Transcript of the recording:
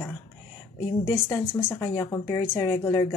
Yung distance mo sa kanya compared sa regular.